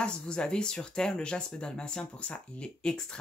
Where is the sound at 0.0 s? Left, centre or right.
Centre.